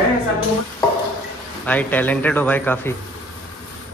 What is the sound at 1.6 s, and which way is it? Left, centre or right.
Speech, centre.